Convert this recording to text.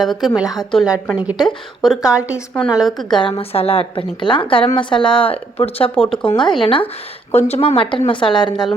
அளவுக்கு மிளகாத்தூள் ஆட் பண்ணிக்கிட்டு ஒரு 1/4 டீஸ்பூன் அளவுக்கு கரம் மசாலா ஆட் பண்ணிக்கலாம். கரம் மசாலா பிடிச்சா போட்டுக்கோங்க, இல்லைனா கொஞ்சமாக மட்டன் மசாலா இருந்தாலும்.